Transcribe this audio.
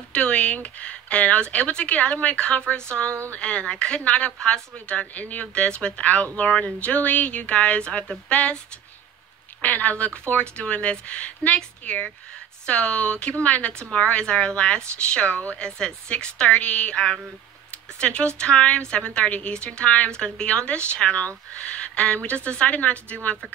Doing, and I was able to get out of my comfort zone, and I could not have possibly done any of this without Lauren and Julie. You guys are the best, and I look forward to doing this next year. So keep in mind that tomorrow is our last show. It's at 6:30 Central Time, 7:30 Eastern Time. It's going to be on this channel, and we just decided not to do one for